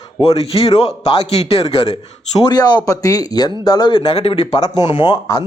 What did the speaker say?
ஒரு ஹீரோ தாக்கிட்டே இருக்காரு. சூர்யாவை பற்றி எந்த அளவு நெகட்டிவிட்டி பரப்பணுமோ அந்த